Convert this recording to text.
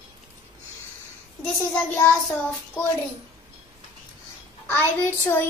This is a glass of cold drink. I will show